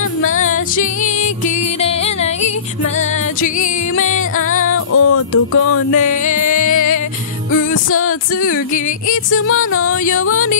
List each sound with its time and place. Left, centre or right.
0.4 s music: left
4.5 s music: left
6.2 s music: left
7.7 s music: left
9.1 s music: left